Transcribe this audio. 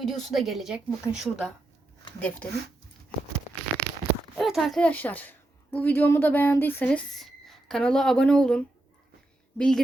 Videosu da gelecek. Bakın şurada defterim. Evet arkadaşlar. Bu videomu da beğendiyseniz kanala abone olun. Bildirim